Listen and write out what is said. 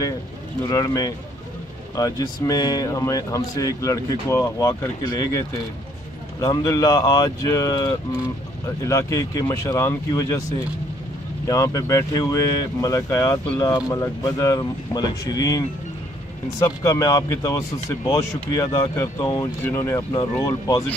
नुरड़ में, जिसमें हमें हमसे एक लड़के को अगवा करके ले गए थे। अल्हम्दुलिल्लाह आज इलाके के मशरान की वजह से यहाँ पे बैठे हुए मलक अयातुल्लाह, मलक बदर, मलक शिरीन, इन सब का मैं आपके तवस्सुत से बहुत शुक्रिया अदा करता हूँ जिन्होंने अपना रोल पॉजिटिव।